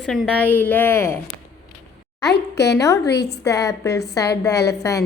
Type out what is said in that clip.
ഉണ്ടായില്ലേ? I cannot reach the apple, said the elephant.